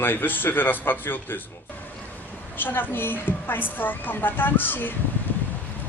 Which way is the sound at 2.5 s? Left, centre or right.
Left.